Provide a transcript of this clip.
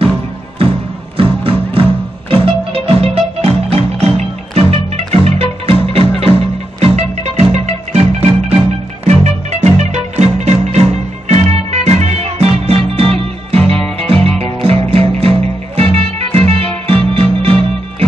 (no speech)